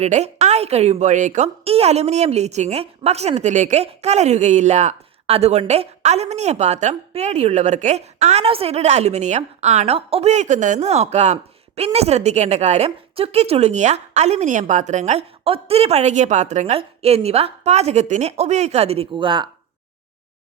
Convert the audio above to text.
ആയി കഴിയുമ്പോഴേക്കും ഈ അലുമിനിയം ലീച്ചിങ് ഭക്ഷണത്തിലേക്ക് കലരുകയില്ല. അതുകൊണ്ട് അലുമിനിയം പാത്രം പേടിയുള്ളവർക്ക് ആനോസൈഡഡ് അലുമിനിയം ആണോ ഉപയോഗിക്കുന്നതെന്ന് നോക്കാം. പിന്നെ ശ്രദ്ധിക്കേണ്ട കാര്യം, ചുക്കിച്ചുളുങ്ങിയ അലുമിനിയം പാത്രങ്ങൾ, ഒത്തിരി പഴകിയ പാത്രങ്ങൾ എന്നിവ പാചകത്തിന് ഉപയോഗിക്കാതിരിക്കുക.